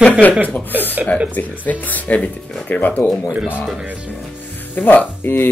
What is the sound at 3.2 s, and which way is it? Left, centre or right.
Speech, right.